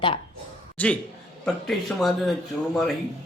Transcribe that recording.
જી. પ્રગટે સમાજના ચરણોમાં રહી.